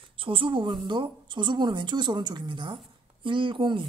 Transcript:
소수 부분은 왼쪽에서 오른쪽입니다. 101.